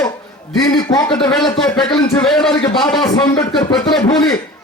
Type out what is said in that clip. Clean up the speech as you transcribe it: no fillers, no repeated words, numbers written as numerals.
దీన్ని కూకటి వేళ్లతో పెకలించి వేయడానికి బాబాసాహెబ్ అంబేద్కర్ ప్రతిభూని.